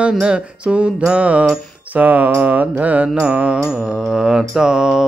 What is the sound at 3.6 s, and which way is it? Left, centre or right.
Mantra, centre.